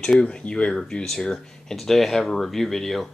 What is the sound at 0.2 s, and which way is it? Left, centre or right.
Speech, left.